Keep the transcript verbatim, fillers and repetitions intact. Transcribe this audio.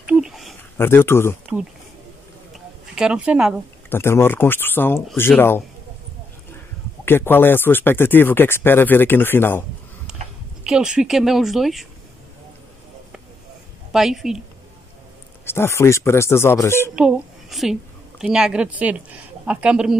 Tudo. Ardeu tudo? Tudo. Ficaram sem nada. Portanto, era uma reconstrução geral. Sim. O que é, qual é a sua expectativa? O que é que espera ver aqui no final? Que eles fiquem bem os dois. Pai e filho. Está feliz por estas obras? Sim, estou. Sim. Tenho a agradecer à Câmara.